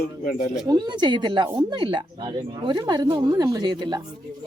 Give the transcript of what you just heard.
വേണ്ട അല്ലേ? ഒന്നും ചെയ്യത്തില്ല, ഒന്നുമില്ല, ഒരു മരുന്നും ഒന്നും നമ്മൾ ചെയ്യത്തില്ല.